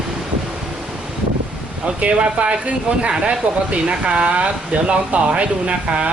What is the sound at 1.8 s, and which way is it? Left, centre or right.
Speech, right.